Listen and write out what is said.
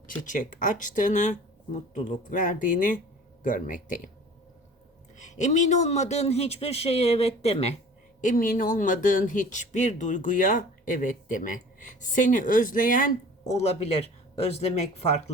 Çiçek açtığını, mutluluk verdiğini görmekteyim. Emin olmadığın hiçbir şeye evet deme. Emin olmadığın hiçbir duyguya evet deme. Seni özleyen olabilir. Özlemek farklı.